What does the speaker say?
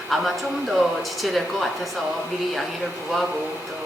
아마 조금 더 지체될 것 같아서 미리 양해를 구하고 또.